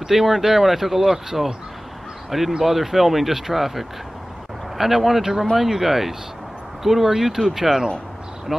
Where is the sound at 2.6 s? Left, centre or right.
Centre.